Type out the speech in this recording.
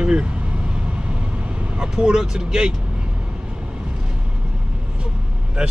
Here. I pulled up to the gate. That